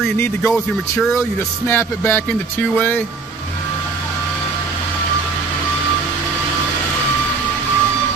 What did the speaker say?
You need to go with your material, you just snap it back into two-way.